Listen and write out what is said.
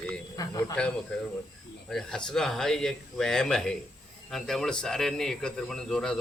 मोठ्या म्हणजे हसणं हा एक व्यायाम आहे आणि त्यामुळे साऱ्यांनी एकत्रपणे जोरात.